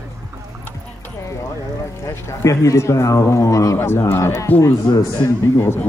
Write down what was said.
Dernier départ avant la pause ce midi, nous reprenons.